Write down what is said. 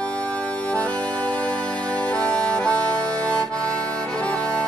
(no speech)